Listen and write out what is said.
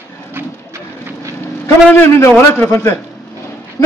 Kamalen ye min da wala téléphone tɛ.